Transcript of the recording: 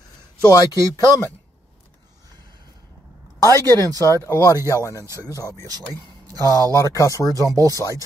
So I keep coming. I get inside. A lot of yelling ensues, obviously. A lot of cuss words on both sides.